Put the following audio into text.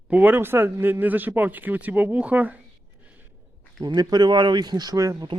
Поварив все, не зачіпав тільки оці бабуха. Ну, не переварив їхні шви, бо тому.